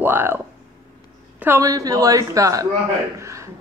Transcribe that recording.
While. Tell me if you like that. Subscribe.